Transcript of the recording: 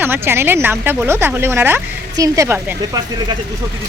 আমার চ্যানেলের নামটা বলো, তাহলে ওনারা চিনতে পারবেন। পেপার সিল্ক আছে 230।